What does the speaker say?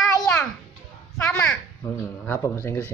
Ya, sama. Apa bahasa Inggrisnya?